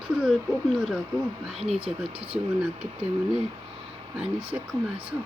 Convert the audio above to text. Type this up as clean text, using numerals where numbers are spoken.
풀을 뽑느라고 많이 제가 뒤집어 놨기 때문에 많이 새까매서.